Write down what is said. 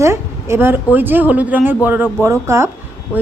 এবার ওই যে হলুদ রঙের বড় বড় কাপ, ওই।